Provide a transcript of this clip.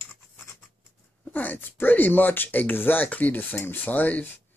It's pretty much exactly the same size.